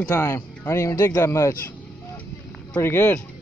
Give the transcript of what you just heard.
Time. I didn't even dig that much. Pretty good.